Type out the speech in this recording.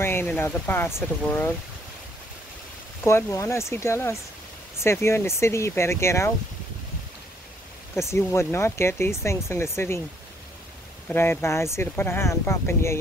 Rain in other parts of the world. God warned us, he tell us. So if you're in the city, you better get out, because you would not get these things in the city. But I advise you to put a hand pump in your